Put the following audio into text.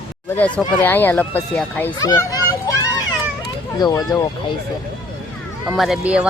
બધા છોકરી અહીંયા લપસિયા ખાય છે. જોવો જોવો, ખાય છે. અમારે બે.